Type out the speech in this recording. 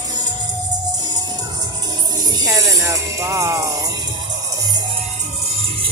She's having a ball.